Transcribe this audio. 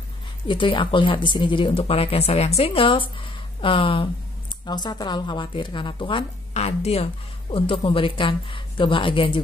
Itu yang aku lihat di sini. Jadi untuk para Cancer yang singles, nggak usah terlalu khawatir karena Tuhan adil untuk memberikan kebahagiaan juga.